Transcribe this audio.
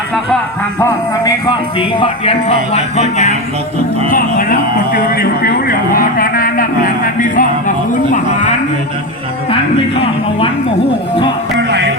มาเคราะห์ทำเคราะห์ มามีเคราะห์ปี๋ เคราะห์เดือน เคราะห์วัน เคราะห์ยาม เคราะห์บ่ลับบ่ตื่น เหลียวเตียวเหลียวหอ ต่อหน้าลับหลัง อันมีเคราะห์บ่คืนบ่หาน อันมีเคราะห์บ่วันบ่ฮู้ เคราะห์ไหล